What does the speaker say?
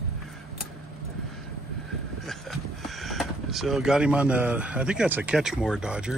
So got him on the, I think that's a Catchmore Dodger.